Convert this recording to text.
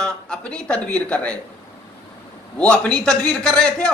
अपनी तदबीर कर रहे थे, वो अपनी तदबीर कर रहे थे।